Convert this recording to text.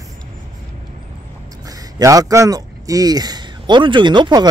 약간 이 오른쪽이 높아가지고.